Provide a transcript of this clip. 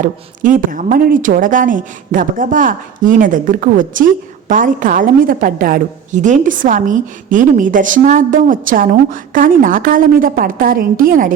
ఈ బ్రాహ్మణుడి చూడగానే గబగబా ఈయన దగ్గరకు వచ్చి వారి కాళ్ళ మీద పడ్డాడు. ఇదేంటి స్వామి, నేను మీ దర్శనార్థం వచ్చాను, కానీ నా కాళ్ళ మీద పడతారేంటి అని.